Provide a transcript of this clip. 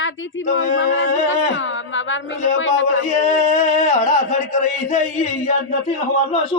આ તિથિમાં મહારાજનું કરશો. 12 મહિને કોઈ નથી આવતું. બાવળીએ હડાધડ કરી છે ઈ યાદ નથી હવાનો શું.